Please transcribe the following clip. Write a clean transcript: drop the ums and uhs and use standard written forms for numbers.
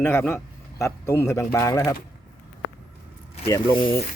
นะครับเนาะตัดตุ้มให้บางๆแล้วครับ เตรียมลง